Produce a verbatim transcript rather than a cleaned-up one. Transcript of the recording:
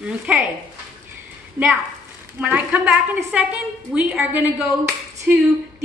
Okay, now, when I come back in a second, we are gonna go to